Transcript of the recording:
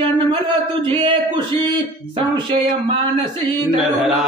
जन्मल तुझे कुशी संशय मानसी धरा.